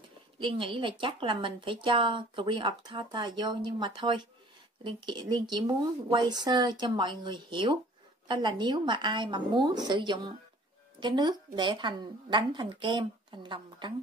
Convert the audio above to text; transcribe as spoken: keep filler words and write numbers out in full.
Liên nghĩ là chắc là mình phải cho cream of tartar vô, nhưng mà thôi, Liên, Liên chỉ muốn quay sơ cho mọi người hiểu. Đó là nếu mà ai mà muốn sử dụng cái nước để thành đánh thành kem, thành lòng trắng.